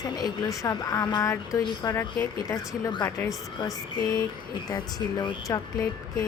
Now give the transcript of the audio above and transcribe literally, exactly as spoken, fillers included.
এগুলো সব আমার তৈরি করা কেক। এটা ছিল বাটারস্কচ কেক, এটা ছিল চকলেট কেক।